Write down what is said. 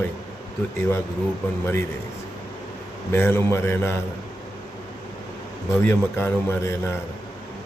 તો એવા ગુરુઓ પણ મળી રહે છે. મહેલોમાં રહેનાર, ભવ્ય મકાનોમાં રહેનાર.